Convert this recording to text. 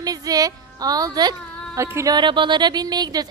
Aldık. Akülü arabalara binmeye gidiyoruz.